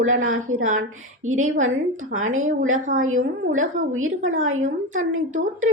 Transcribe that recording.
உளனாகிறான். இறைவன் தானே உலகாயும் உலக உயிர்களாயும் தன்னை.